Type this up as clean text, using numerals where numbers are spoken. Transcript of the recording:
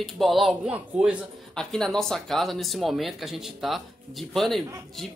Que bolar alguma coisa aqui na nossa casa nesse momento que a gente tá de